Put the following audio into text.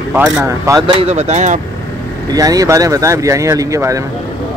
फ़हद नाम है। फ़हद भाई तो बताएं आप बिरयानी के बारे में बताएं, बिरयानी हलीम के बारे में।